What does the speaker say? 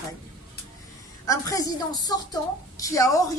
Un président sortant qui a orienté.